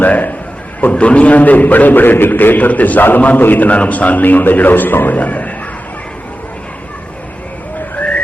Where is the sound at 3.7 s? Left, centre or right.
Left.